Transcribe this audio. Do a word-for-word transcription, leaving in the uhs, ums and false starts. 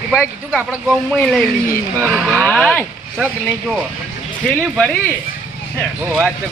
ભાઈ કીધું કે આપણે ગામમાં લઈ લઈએ. બરોબર. શક નહીં જો. થેલી ભરી. બહુ વાત છે.